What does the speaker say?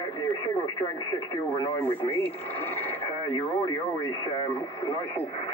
Your signal strength 60 over 9 with me. Your audio is nice and